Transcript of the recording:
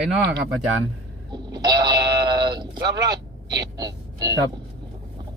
เนาะครับอาจารย์ กำลัง ครับ